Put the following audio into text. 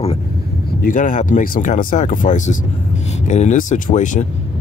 You're going to have to make some kind of sacrifices. And in this situation,